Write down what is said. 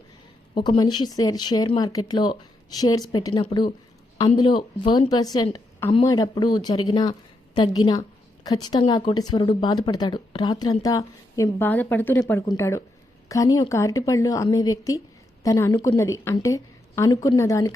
ఒక మనిషి షేర్ మార్కెట్లో షేర్స్ పెట్టినప్పుడు అందులో 1% అమ్మేటప్పుడు జరిగిన తగ్గిన ఖచ్చితంగా కోటీశ్వరుడు బాధపడతాడు. రాత్రంతా బాధపడుతూనే పడుకుంటాడు. కానీ ఒక అరటిపళ్ళు అమ్మే వ్యక్తి తను అనుకున్నది అంటే అనుకున్న దాని.